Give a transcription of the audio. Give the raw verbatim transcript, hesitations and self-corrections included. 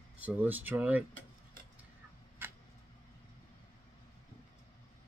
So let's try it.